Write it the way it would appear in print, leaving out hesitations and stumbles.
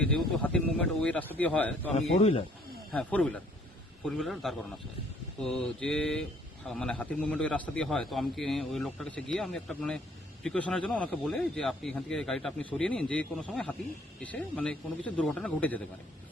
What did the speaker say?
যেহেতু হাতির মুভমেন্ট ওই রাস্তা দিয়ে হয়, তো আমি ফোর হুইলার? হ্যাঁ, ফোর হুইলার দাঁড় করানো আছে। তো যে মানে হাতির মুভমেন্ট ওই রাস্তা দিয়ে হয়, তো আমি ওই লোকটার কাছে গিয়ে আমি একটা মানে প্রিকশনের জন্য ওনাকে বলে যে আপনি এখান থেকে গাড়িটা আপনি সরিয়ে নিন, যে কোনো সময় হাতি এসে মানে কোনো কিছু দুর্ঘটনা ঘটে যেতে পারে।